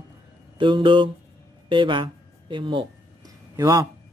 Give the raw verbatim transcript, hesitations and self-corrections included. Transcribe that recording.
Tương đương P bằng P một, hiểu không?